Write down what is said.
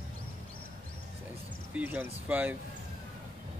So it's Ephesians 5.